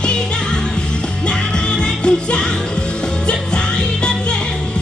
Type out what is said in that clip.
ならなくちゃ絶対だって。